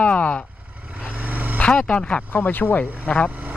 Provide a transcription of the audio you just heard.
ถ้าการขับเข้ามาช่วยนะครับ